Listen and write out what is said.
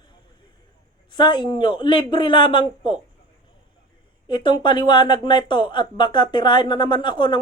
Sa inyo. Libre lamang po itong paliwanag na ito at baka tirahin na naman ako ng